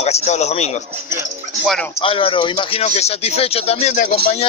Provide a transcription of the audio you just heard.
Casi todos los domingos. Bien. Bueno, Álvaro, imagino que satisfecho también de acompañar.